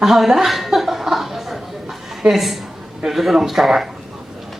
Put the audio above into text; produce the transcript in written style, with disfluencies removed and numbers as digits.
ಹೌದಾ? ಎಸ್. ಎಲ್ರಿಗೂ ನಮಸ್ಕಾರ.